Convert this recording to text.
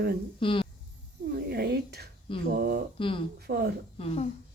8 4 4.